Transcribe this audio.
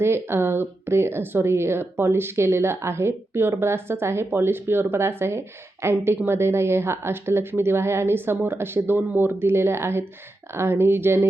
Sorry, polish केलेलं आहे. Pure ब्रासचंच आहे, polish pure brass आहे, अँटिकमध्ये नाही आहे. हा अष्टलक्ष्मी दिवा आहे आणि समोर असे दोन मोर दिलेले आहेत आणि ज्याने.